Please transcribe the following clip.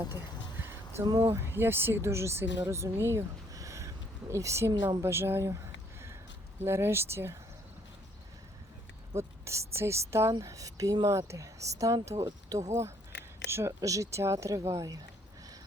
Тому я всіх дуже сильно розумію і всім нам бажаю нарешті от цей стан впіймати, стан того, що життя триває.